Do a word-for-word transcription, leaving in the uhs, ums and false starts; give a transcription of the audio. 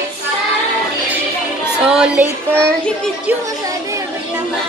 So later, Video.